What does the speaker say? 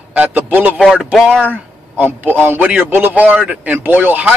At the Boulevard Bar on Whittier Boulevard in Boyle Heights.